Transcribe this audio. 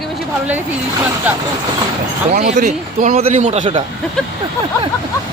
বেশি ভালো লেগেছে ইলিশ মাছটা। তোমার মতনই মোটা সোটা।